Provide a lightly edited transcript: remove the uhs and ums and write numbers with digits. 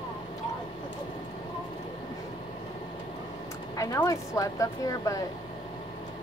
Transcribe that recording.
I know I swept up here, but